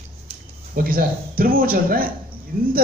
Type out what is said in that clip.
okay sir, திரும்பவும் சொல்கிறேன், இந்த